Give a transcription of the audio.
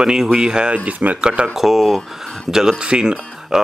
बनी हुई है, जिसमें कटक हो, जगत सिंह।